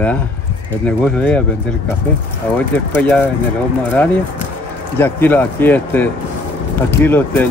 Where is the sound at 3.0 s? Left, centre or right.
Centre.